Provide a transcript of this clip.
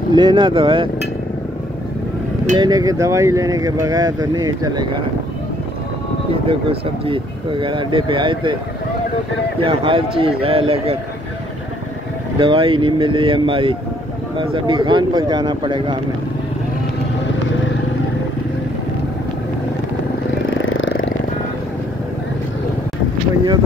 लेना तो है, लेने के दवाई लेने के बगैर तो नहीं चलेगा ना। ये देखो सब्जी वगैरह अड्डे पे आए थे, यहाँ हर चीज़ है लेकिन दवाई नहीं मिल रही हमारी। बस अभी खानपुर जाना पड़ेगा हमें।